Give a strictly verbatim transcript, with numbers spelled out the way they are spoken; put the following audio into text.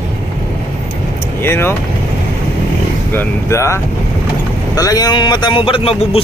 Yan oh. Ganda. Talagang mata mo, Brad, mabubus.